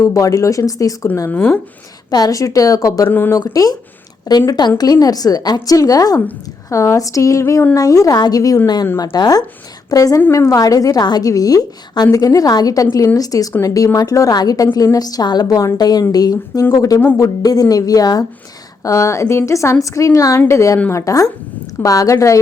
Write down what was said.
Body lotions తీసుకున్నాను. Parachute కొబ్బరి నూనె ఒకటి, 2 టంగ్ క్లీనర్స్. యాక్చువల్గా స్టీల్వి ఉన్నాయి, రాగివి ఉన్నాయి అన్నమాట. ప్రజెంట్ మేము వాడేది రాగివి, అందుకని రాగి టంగ్ క్లీనర్స్ తీసుకున్నాను. డీమార్ట్లో రాగి టంగ్ క్లీనర్స్ చాలా బాగుంటాయండి. ఇంకొకటేమో బుడ్డిది నివియా, ఇదేంటి సన్ స్క్రీన్ లాంటిది అనమాట. బాగా డ్రై.